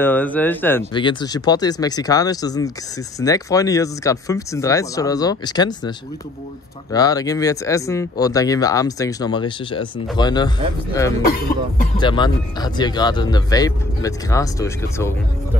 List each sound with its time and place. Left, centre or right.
0.0 s speech: centre
12.0 s speech: centre